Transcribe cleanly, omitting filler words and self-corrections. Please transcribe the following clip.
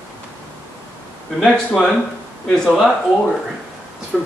The next one is a lot older. It's from